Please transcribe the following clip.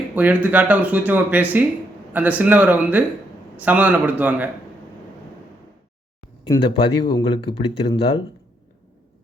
ஒரு எடுத்துக்காட்டாக ஒரு சூட்சமாக பேசி அந்த சின்னவரை வந்து சமாதானப்படுத்துவாங்க. இந்த பதிவு உங்களுக்கு பிடித்திருந்தால்.